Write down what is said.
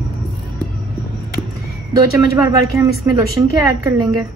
2 चम्मच भर भर के हम इसमें लोशन के ऐड कर लेंगे।